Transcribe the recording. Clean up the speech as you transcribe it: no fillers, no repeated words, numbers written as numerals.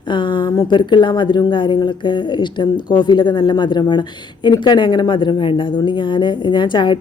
മൂപ്പർക്കുള്ള മധുരവും കാര്യങ്ങളൊക്കെ ഇഷ്ടം. കോഫിയിലൊക്കെ നല്ല മധുരം വേണം. എനിക്കാണെങ്കിൽ അങ്ങനെ മധുരം വേണ്ട. അതുകൊണ്ട് ഞാൻ ചായ.